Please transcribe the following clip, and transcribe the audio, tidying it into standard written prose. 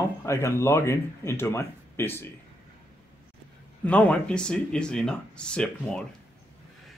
I can log in into my PC. Now my PC is in a safe mode.